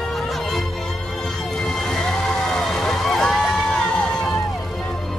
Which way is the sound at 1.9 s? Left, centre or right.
Centre.